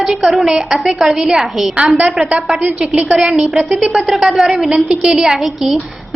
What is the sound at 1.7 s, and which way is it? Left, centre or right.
A woman's voice, right.